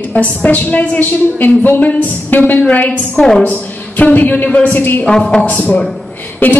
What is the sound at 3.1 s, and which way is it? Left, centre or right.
Speech, centre.